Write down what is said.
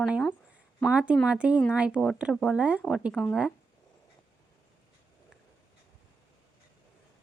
மாற்றி மாற்றி நான் இப்போ ஒட்டுற போல் ஒட்டிக்கோங்க.